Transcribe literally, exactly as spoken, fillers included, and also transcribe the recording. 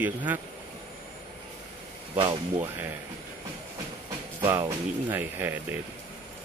Tiếng hát vào mùa hè, vào những ngày hè đến.